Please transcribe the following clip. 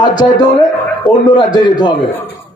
চাইতে হলে অন্য রাজ্যে যেতে হবে।